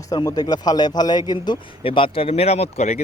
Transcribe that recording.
মধ্যে এগুলো ফালায় ফালায় কিন্তু এই বাঁধটার মেরামত করে।